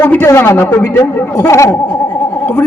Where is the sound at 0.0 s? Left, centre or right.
Left.